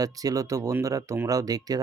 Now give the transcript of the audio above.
যাচ্ছিলো। তো বন্ধুরা, তোমরাও দেখতে।